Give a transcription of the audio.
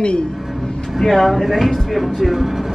Yeah, and I used to be able to.